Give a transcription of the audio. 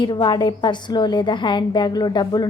మీరు వాడే పర్సులో లేదా హ్యాండ్ బ్యాగ్లో డబ్బులు.